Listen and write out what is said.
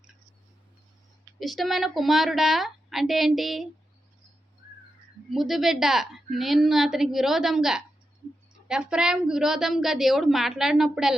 ఇష్టమైన కుమారుడా అంటే ఏంటి? ముద్దు బిడ్డ. నేను అతనికి విరోధంగా, ఎఫ్రాయింకి విరోధంగా దేవుడు మాట్లాడినప్పుడల్లా.